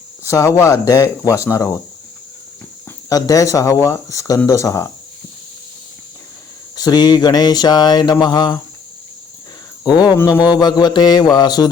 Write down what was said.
सहावा अध्याय वाचणार आहोत. अध्याय सहावा, स्कंद 6. श्री गणेशाय नमः. ओम नमो भगवते.